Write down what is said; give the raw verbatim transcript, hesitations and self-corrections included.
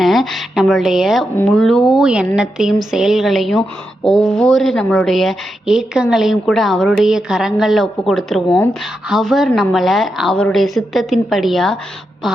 நம்மளுடைய முழு எண்ணத்தையும் செயல்களையும் ஒவ்வொரு நம்மளுடைய ஏக்கங்களையும் கூட அவருடைய கரங்களில் ஒப்பு கொடுத்துருவோம். அவர் நம்மளை அவருடைய சித்தத்தின்படியாக.